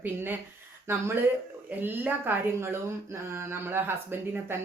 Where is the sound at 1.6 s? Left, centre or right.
Right.